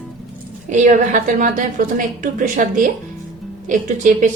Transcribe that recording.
এইভাবে হাতের মাধ্যমে প্রথমে একটু প্রেসার দিয়ে একটু চেপে।